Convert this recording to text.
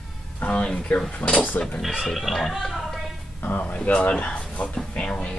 I don't even care which one you sleep in, you sleep in one. Oh my god, fucking family.